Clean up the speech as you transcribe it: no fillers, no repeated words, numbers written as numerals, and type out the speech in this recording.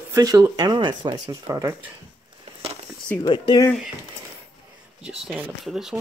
Official MRS licensed product. You can see right there. Just stand up for this one.